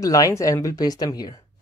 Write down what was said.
The lines and we'll paste them here.